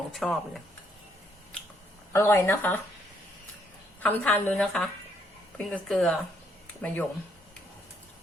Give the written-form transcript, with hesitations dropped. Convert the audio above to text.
ชอบเลย อร่อยนะคะ ทำทานดูนะคะ พริกเกลือ มะยม